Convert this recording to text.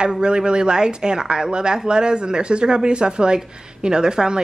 I really, really liked, and I love Athleta's and their sister company, so I feel like, you know, they're finally